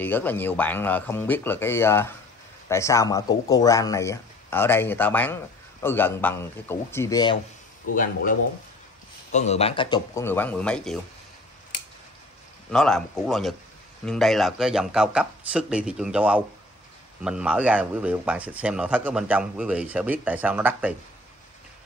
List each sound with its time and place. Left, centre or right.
0.0 s speech: centre
7.9 s speech: left; by 11.0 s centre
12.7 s speech: centre